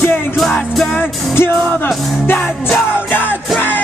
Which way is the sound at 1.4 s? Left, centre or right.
Left.